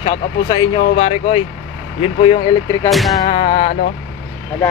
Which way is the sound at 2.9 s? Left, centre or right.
Centre.